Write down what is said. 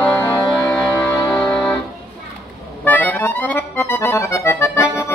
(no speech)